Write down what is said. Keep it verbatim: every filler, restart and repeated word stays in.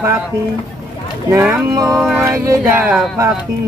Phật. Nam mô A Di Đà Phật.